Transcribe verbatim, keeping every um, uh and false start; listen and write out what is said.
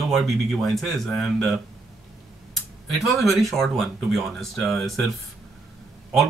What B B Q Wines is, and uh, it was a very short one, to be honest. Uh, सिर्फ.